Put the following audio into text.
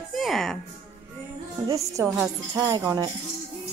Yeah. This still has the tag on it.